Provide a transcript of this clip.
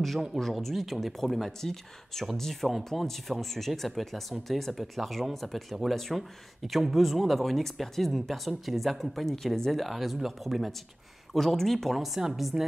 De gens aujourd'hui qui ont des problématiques sur différents points, différents sujets, que ça peut être la santé, ça peut être l'argent, ça peut être les relations, et qui ont besoin d'avoir une expertise d'une personne qui les accompagne et qui les aide à résoudre leurs problématiques. Aujourd'hui, pour lancer un business